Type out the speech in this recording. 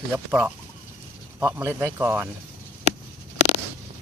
ขือเปราะ เพาะเมล็ดไว้ก่อน